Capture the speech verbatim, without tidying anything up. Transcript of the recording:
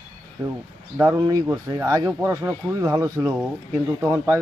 তো দারুণ ই করছে। আগেও পড়াশোনা খুবই ভালো ছিল ও, কিন্তু তখন।